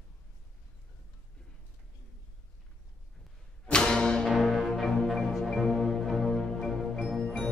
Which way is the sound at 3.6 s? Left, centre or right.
Centre.